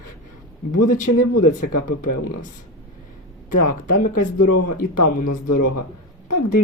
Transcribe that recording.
Буде чи не буде це КПП у нас? Так, там якась дорога і там у нас дорога. Так, дивіться.